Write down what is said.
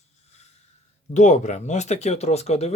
Добре, ну ось такі от розклади.